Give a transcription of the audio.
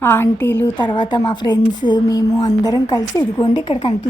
ఆంటీలు, తర్వాత మా ఫ్రెండ్స్, మేము అందరం కలిసి ఇదిగోండి ఇక్కడ కనిపిస్తుంది.